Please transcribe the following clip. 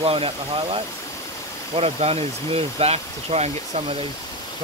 Blowing out the highlights. What I've done is move back to try and get some of these.